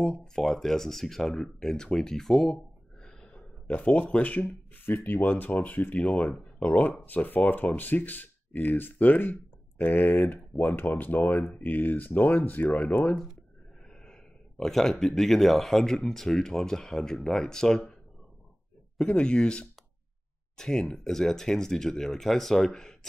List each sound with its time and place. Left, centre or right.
0.0 s speech: centre
2.5 s a sound: centre
3.7 s speech: left
4.8 s speech: left
5.9 s speech: left
14.6 s speech: centre
18.9 s speech: centre